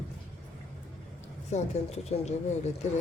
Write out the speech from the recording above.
Zaten tutunca böyle direkt.